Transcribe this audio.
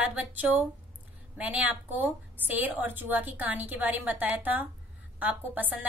बच्चों, मैंने आपको शेर और चूहा की कहानी के बारे में बताया था। आपको पसंद।